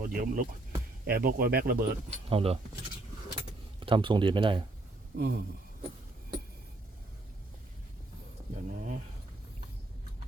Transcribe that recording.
เดี๋ยวลุก airbag ระเบิด เอาเหรอ ทำทรงเดียดไม่ได้อะ อืม เดี๋ยวนะ